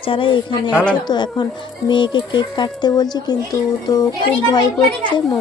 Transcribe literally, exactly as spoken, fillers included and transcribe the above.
বাচ্চারাই এখানে আছে। তো এখন মেয়েকে কেক কাটতে বলছি, কিন্তু তো খুব ভয় করছে।